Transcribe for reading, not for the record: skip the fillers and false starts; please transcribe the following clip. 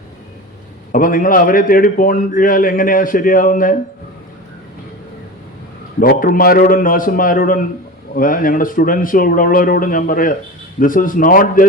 അപ്പോൾ നിങ്ങൾ അവരെ തേടി പോയാൽ എങ്ങനെയാണ് ശരിയാവുന്നത്? ഡോക്ടർമാരോടും നഴ്സുമാരോടും ഞങ്ങളുടെ സ്റ്റുഡൻസും ഇവിടെ ഉള്ളവരോടും ഞാൻ പറയാം, this is not.